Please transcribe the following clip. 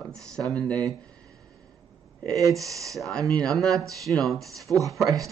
It's 7 day. It's, I mean, I'm not, you know, it's floor price.